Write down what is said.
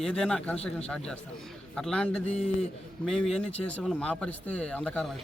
ఏదైనా construction start చేస్తారు. అట్లాంటిది మేము ఇవన్నీ చేసే వల్ల మా పరిస్థితి అంధకారం.